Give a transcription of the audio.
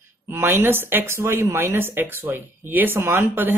Minus xy minus xy, ये समान पद हैं।